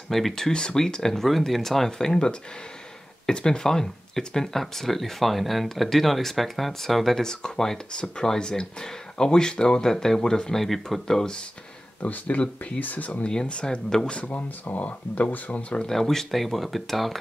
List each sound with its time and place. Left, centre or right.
0.1 s speech: centre
12.0 s speech: left
13.3 s speech: left
14.2 s speech: left
15.9 s speech: centre